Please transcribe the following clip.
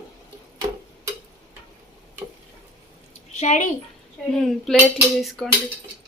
Ready. ప్లేట్లు తీసుకోండి.